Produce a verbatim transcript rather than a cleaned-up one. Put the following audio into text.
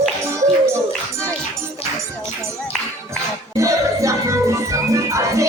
І хай осталися далеко.